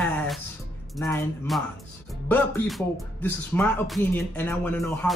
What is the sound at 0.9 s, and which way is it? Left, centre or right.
Speech, centre.